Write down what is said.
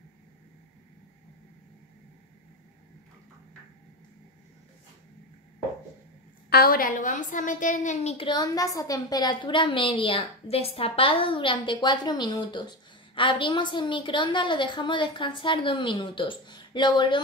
Ahora lo vamos a meter en el microondas a temperatura media, destapado durante 4 minutos. Abrimos el microondas, lo dejamos descansar 2 minutos. Lo volvemos